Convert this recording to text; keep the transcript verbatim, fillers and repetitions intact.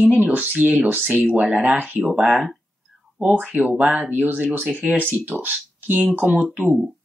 ¿Quién en los cielos se igualará a Jehová? Oh Jehová, Dios de los ejércitos, ¿quién como tú,